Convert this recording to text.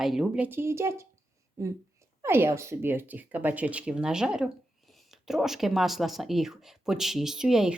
Хай люблять і їдять. А я собі тих кабачечків нажарю, трошки масла їх почистю, я їх.